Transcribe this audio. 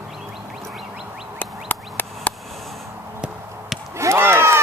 Nice.